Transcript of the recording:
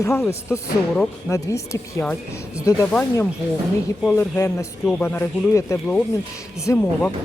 140 на 205 з додаванням вовни, гіпоалергенна, стьобана, регулює теплообмін, зимова.